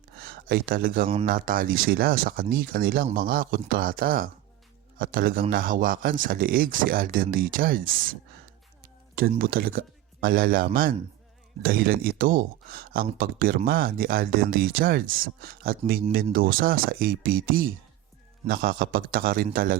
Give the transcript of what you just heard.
Ay talagang natali sila sa kani-kanilang mga kontrata at talagang nahawakan sa leeg si Alden Richards. Diyan mo talaga malalaman. Dahilan ito ang pagpirma ni Alden Richards at Maine Mendoza sa APT. Nakakapagtaka rin talaga.